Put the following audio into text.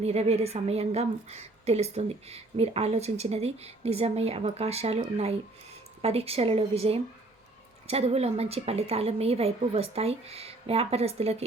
నెరవేరే సమయంగా తెలుస్తుంది. మీరు ఆలోచించినది నిజమయ్యే అవకాశాలు ఉన్నాయి. పరీక్షలలో విజయం, చదువులో మంచి ఫలితాలు మీ వైపు వస్తాయి. వ్యాపారస్తులకి.